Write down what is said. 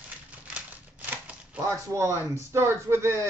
Box one starts with